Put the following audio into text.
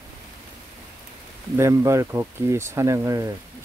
맨발 걷기 산행을